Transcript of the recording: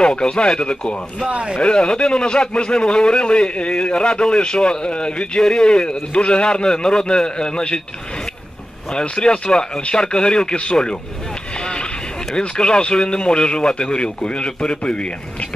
Волков, знаєте такого? Годину назад ми з ним говорили, радили, що від діареї дуже гарне народне, значить, средство — чарка горілки з солью. Він сказав, що він не може вживати горілку, він же перепив її.